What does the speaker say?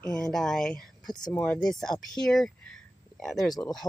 And I put some more of this up here. Yeah, there's little